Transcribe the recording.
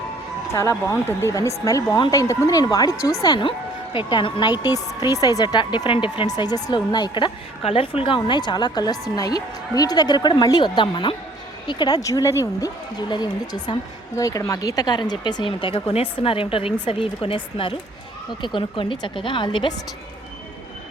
చాలా బాగుంటుంది. ఇవన్నీ స్మెల్ బాగుంటాయి. ఇంతకుముందు నేను వాడి చూశాను, పెట్టాను. Nighties free size అట, డిఫరెంట్ డిఫరెంట్ సైజెస్లో ఉన్నాయి. ఇక్కడ కలర్ఫుల్గా ఉన్నాయి, చాలా కలర్స్ ఉన్నాయి. వీటి దగ్గర కూడా మళ్ళీ వద్దాం మనం. ఇక్కడ జ్యువెలరీ ఉంది, జ్యువెలరీ ఉంది చూసాం. ఇగో ఇక్కడ మా గీతకారని చెప్పేసి మేము తెగ కొనేస్తున్నారు. ఏమిటో రింగ్స్ అవి ఇవి కొనేస్తున్నారు. ఓకే, కొనుక్కోండి చక్కగా. All the best.